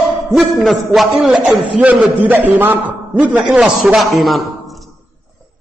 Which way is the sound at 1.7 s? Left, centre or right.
Centre.